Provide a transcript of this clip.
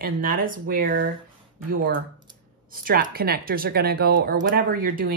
And that is where your strap connectors are gonna go, or whatever you're doing.